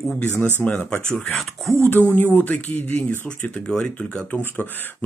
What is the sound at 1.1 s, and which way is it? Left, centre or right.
Speech, centre.